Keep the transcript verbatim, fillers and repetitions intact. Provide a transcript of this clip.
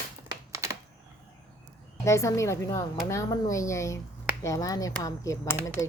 ได้ซ้ำนี่แหละพี่น้องมะนาวมันหน่วยใหญ่แต่ว่าในความเก็บไว้มันจะ